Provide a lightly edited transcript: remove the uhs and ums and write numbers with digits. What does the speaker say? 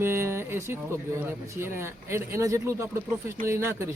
એ શીખતો ગયો અને પછી એના જેટલું તો આપણે પ્રોફેશનલી ના કરી.